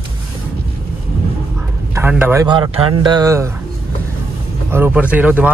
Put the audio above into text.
ठंड है भाई बाहर, ठंड, और ऊपर से ये लोग दिमाग।